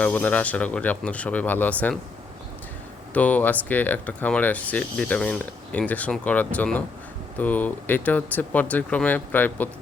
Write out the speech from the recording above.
বোনেরা, আশা করি আপনারা সবাই ভালো আছেন। তো আজকে একটা খামারে আসছি ভিটামিন ইনজেকশন করার জন্য। তো এটা হচ্ছে পর্যায়ক্রমে প্রায় প্রতি